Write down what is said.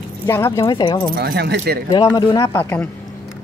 ยังครับยังไม่เสร็จครับผม อ๋อยังไม่เสร็จครับ เดี๋ยวเรามาดูหน้าปัดกัน